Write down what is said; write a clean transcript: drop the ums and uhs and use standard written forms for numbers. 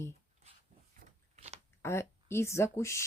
А із-за кущів.